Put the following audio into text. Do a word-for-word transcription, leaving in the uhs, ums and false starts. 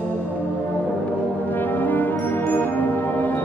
(no speech)